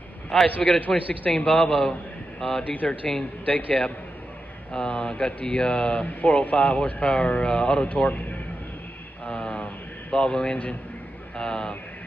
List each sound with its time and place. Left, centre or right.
0.6 s a man's voice: left
6.0 s a man's voice: left
9.2 s a sound: left
10.1 s speech: left